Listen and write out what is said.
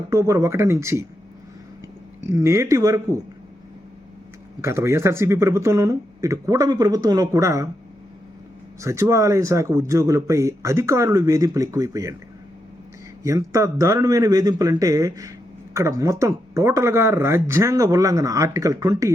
October 1 నుంచి నేటి వరకు గత వైఎస్ఆర్సీపీ ప్రభుత్వంలోనూ ఇటు కూటమి ప్రభుత్వంలో కూడా సచివాలయ శాఖ ఉద్యోగులపై అధికారులు వేధింపులు ఎక్కువైపోయాయండి. ఎంత దారుణమైన వేధింపులంటే ఇక్కడ మొత్తం టోటల్గా రాజ్యాంగ ఉల్లంఘన, ఆర్టికల్ 20.